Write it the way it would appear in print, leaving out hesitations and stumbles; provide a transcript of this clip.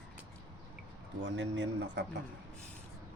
ตัวเน้นๆ เนาะครับเนาะ